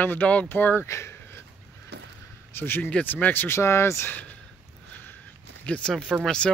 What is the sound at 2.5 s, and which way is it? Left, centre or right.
Speech, left.